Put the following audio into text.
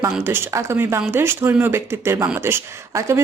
বাংলাদেশ, আগামী বাংলাদেশ ধর্মীয় ব্যক্তিত্বের বাংলাদেশ, আগামী।